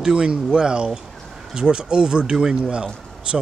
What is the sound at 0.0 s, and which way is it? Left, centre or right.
Speech, centre.